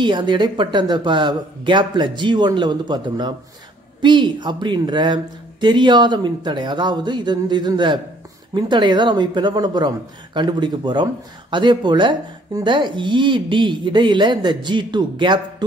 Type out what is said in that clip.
அந்த இடைப்பட்ட அந்த கேப்ல G1ல வந்து பார்த்தோம்னா P அப்படின்ற தெரியாத மின்தடை, அதாவது இந்த மின்தடையை தான் நம்ம இப்போ என்ன பண்ண போறோம், கண்டுபிடிக்க போறோம். அதே போல இந்த ED இடையில இந்த G2 gap 2.